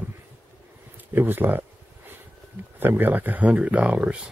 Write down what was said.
It was like, I think we got like $100.